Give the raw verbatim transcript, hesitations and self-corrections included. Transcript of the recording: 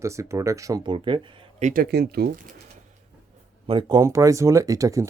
Product সম্পর্কে। এইটা কিন্তু মানে কম প্রাইস হলে এটা কিন্তু।